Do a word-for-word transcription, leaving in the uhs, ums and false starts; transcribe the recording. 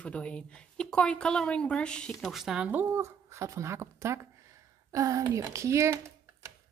Doorheen. Die Koi Coloring Brush zie ik nog staan. Oh, gaat van hak op de tak. Uh, die heb ik hier.